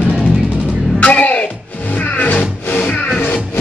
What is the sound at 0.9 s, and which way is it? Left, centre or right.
Music, left.